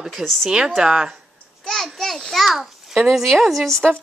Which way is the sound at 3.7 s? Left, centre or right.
Centre.